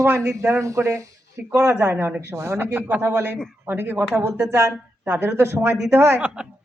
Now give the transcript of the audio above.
সময় নির্ধারণ করে ঠিক করা যায় না অনেক সময়। অনেকেই কথা বলেন, অনেকে কথা বলতে চান, তাদেরও তো সময় দিতে হয়।